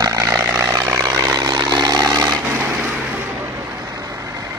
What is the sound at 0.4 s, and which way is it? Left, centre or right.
Vehicle, right.